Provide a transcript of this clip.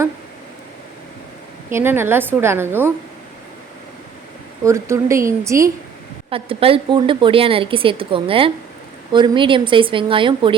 எண்ணெய் நல்லா சூடானதும் ஒரு துண்டு இஞ்சி, 10 பல் பூண்டு பொடியாக நறுக்கி சேர்த்துக்கோங்க. ஒரு மீடியம் சைஸ் வெங்காயம் பொடி.